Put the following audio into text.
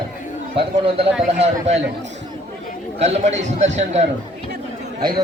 1116 రూపాయలు. కల్లుమణి సుదర్శన్ గారు 5.